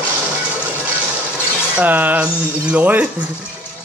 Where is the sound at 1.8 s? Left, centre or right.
Right.